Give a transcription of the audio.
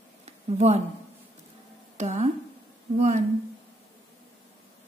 1, તો આ 1.